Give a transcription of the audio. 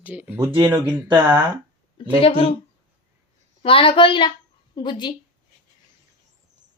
బుజ్జి, నువ్వు గింత. వానకోయిలా బుజ్జి.